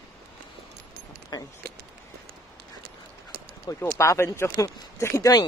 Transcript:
看一下，我觉得我8分钟这一段。